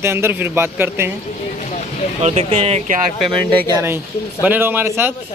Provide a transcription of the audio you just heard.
अंदर फिर बात करते हैं और देखते हैं क्या पेमेंट है क्या नहीं। बने रहो हमारे साथ।